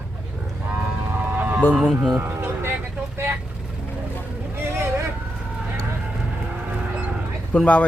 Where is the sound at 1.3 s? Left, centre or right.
Right.